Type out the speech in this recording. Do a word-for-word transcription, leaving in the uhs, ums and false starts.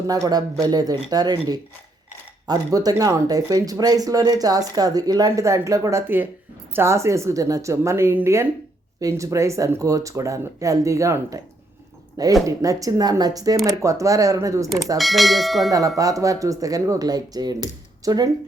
కూడా భలే తింటారండి, అద్భుతంగా ఉంటాయి. ఫ్రెంచ్ ఫ్రైస్లోనే చాస్ కాదు, ఇలాంటి దాంట్లో కూడా చాస్ వేసుకు తినచ్చు. మన Indian French fries అనుకోవచ్చు కూడాను, హెల్తీగా ఉంటాయి. ఏంటి నచ్చిందా? నచ్చితే మరి కొత్త వారు ఎవరైనా చూస్తే సబ్స్క్రైబ్ చేసుకోండి. అలా పాత వారు చూస్తే కనుక ఒక లైక్ చేయండి. చూడండి.